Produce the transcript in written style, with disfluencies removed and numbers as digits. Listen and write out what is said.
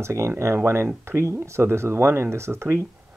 Once again, and 1 and 3, so this is 1 and this is 3.